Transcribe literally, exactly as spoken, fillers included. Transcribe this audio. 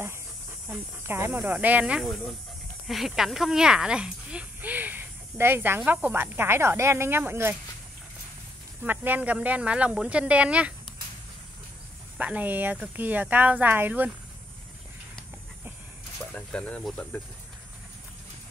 Cái màu đỏ đen nhá. Cắn không nhả này. Đây, dáng vóc của bạn cái đỏ đen đây nhá mọi người. Mặt đen, gầm đen, má lồng bốn chân đen nhá. Bạn này cực kỳ cao dài luôn. Bạn đang cắn là một bạn đực.